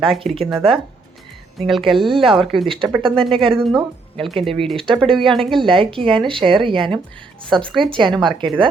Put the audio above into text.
ഉണ്ടാക്കിയിരിക്കുന്നത്. നിങ്ങൾക്കെല്ലാവർക്കും ഇത് ഇഷ്ടപ്പെട്ടെന്ന് തന്നെ കരുതുന്നു. നിങ്ങൾക്ക് എന്റെ വീഡിയോ ഇഷ്ടപ്പെടുകയാണെങ്കിൽ ലൈക്ക് ചെയ്യാനും ഷെയർ ചെയ്യാനും സബ്സ്ക്രൈബ് ചെയ്യാനും മറക്കരുത്.